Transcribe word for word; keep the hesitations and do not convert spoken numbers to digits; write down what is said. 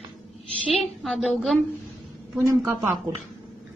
Și adăugăm, punem capacul.